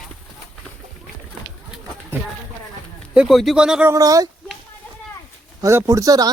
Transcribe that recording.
हे कोयती कोणाकडे आहे? आता पुढचं रान.